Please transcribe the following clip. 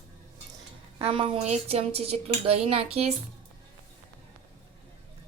આમાં હું 1 ચમચી જેટલું દહીં નાખીશ.